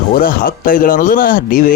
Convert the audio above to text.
ಹೊರ ಹಾಕ್ತಾ ಇದ್ದಾಳೆ ಅನ್ನೋದನ್ನ ನೀವೇ.